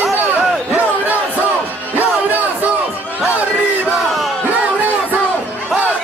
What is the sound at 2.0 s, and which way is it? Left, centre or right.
Music, right.